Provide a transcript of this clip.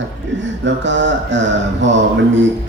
แล้วก็พอมันมี